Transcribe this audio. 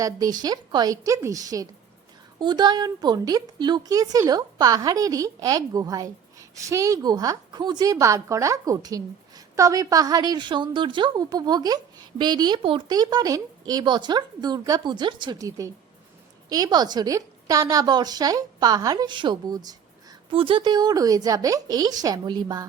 দেশের কয়েকটি দৃশ্যের। উদয়ন পণ্ডিত লুকিয়েছিল পাহাড়েরই এক গুহায়। সেই গুহা খুঁজে বার করা কঠিন, তবে পাহাড়ের সৌন্দর্য উপভোগে বেরিয়ে পড়তেই পারেন এবছর দুর্গাপুজোর ছুটিতে। এবছরের টানা বর্ষায় পাহাড় সবুজ, পুজোতেও রয়ে যাবে এই শ্যামলিমা।